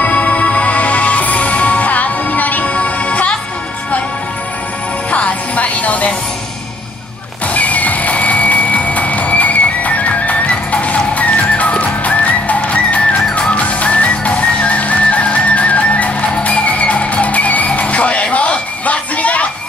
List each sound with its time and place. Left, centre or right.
0.0 s music: left
5.1 s music: left
7.5 s music: left